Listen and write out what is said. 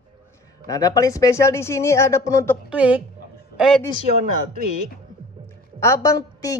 Nah, ada paling spesial di sini ada penutup tweak, additional tweak. Abang.